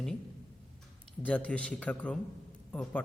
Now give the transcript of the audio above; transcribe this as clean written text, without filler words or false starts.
জাতীয় শিক্ষাক্রম ও।